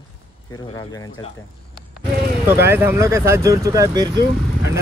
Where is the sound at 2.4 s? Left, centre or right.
Centre.